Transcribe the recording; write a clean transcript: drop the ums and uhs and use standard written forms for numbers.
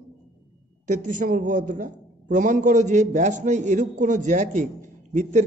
33 নম্বর উপপাদ্যটা, প্রমাণ করো যে ব্যাস নয় এরূপ কোনো জ্যাকে বৃত্তের।